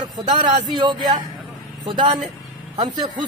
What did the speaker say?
खुदा राजी हो गया, खुदा ने हमसे खुश।